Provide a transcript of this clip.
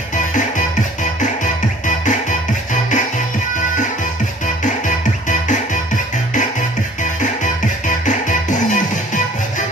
(no speech)